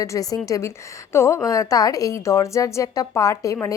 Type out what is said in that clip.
Dressing table, তো তার এই দরজার যে একটা পার্টে মানে।